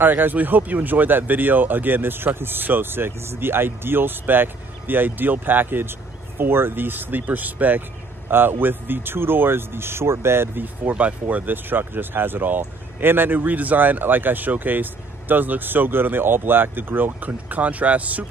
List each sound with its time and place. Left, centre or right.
0.0 s speech: right
8.3 s speech: right
10.6 s speech: right